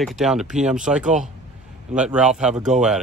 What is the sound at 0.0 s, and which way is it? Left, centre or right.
Speech, centre.